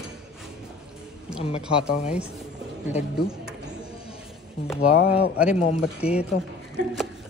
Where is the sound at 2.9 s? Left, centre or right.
Centre.